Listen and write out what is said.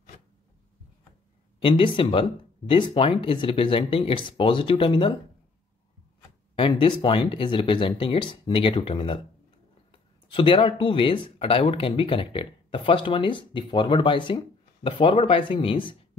In this symbol, this point is representing its positive terminal and this point is representing its negative terminal. So there are two ways a diode can be connected. The first one is the forward biasing. The forward biasing means